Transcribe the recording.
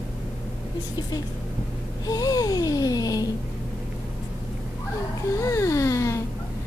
Let me see your face. Hey. Oh my God.